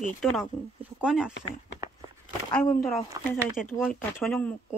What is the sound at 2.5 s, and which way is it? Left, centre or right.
Speech, centre.